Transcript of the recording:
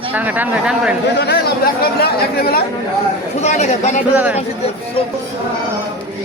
টান টান টান করেন। সোজা করেন।